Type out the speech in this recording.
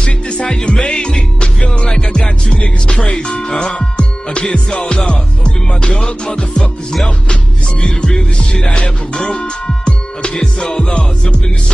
Shit, this how you made me. Feeling like I got you niggas crazy, Against all odds. Open my dog, motherfuckers know. This be the realest shit I ever wrote. Against all odds, up in the